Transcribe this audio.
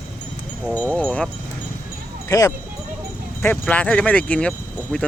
โอ้ครับ แทบปลาแทบจะไม่ได้กินครับโอ้มีตัว